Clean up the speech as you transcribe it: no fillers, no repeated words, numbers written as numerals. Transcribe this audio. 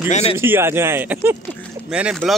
भी आ जाए। मैंने ब्लॉग।